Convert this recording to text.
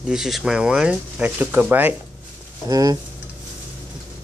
This is my one. I took a bite.